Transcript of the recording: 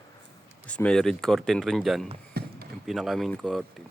Tapos may red curtain rin dyan. Yung pinaka main curtain.